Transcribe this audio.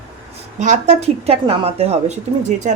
ভাতটা ঠিকঠাক নামাতে হবে, সে তুমি যে চাল।